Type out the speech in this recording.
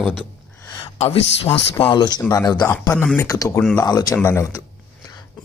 వద్దు, అవిశ్వాసపు ఆలోచన రానివద్దు, అపనమ్మికతో కూడిన ఆలోచన రానివద్దు.